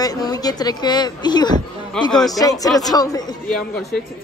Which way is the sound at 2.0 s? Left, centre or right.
Centre.